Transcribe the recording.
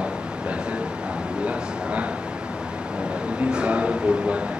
Dan saya alhamdulillah sekarang ini selalu dua-duanya.